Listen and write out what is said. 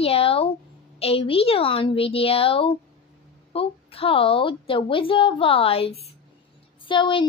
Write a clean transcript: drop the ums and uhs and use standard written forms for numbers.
A readalong video called The Wizard of Oz. So in